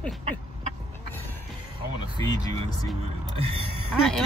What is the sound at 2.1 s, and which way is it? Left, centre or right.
A woman's voice, centre.